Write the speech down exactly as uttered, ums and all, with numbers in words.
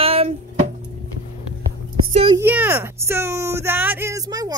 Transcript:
Um, so yeah, so that is my